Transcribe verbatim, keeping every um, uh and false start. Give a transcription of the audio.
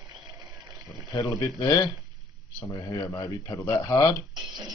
So we'll pedal a bit there. Somewhere here maybe, pedal that hard.